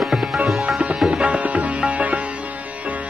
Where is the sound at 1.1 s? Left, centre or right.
Right.